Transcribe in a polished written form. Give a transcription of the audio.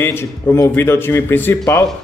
Promovido ao time principal.